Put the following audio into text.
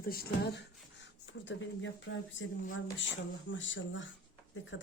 Arkadaşlar, burada benim yaprağı güzelim var, maşallah maşallah. Ne kadar.